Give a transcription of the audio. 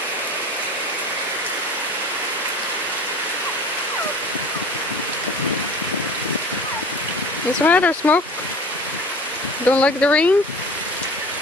What's the matter, Smoke? Don't like the rain?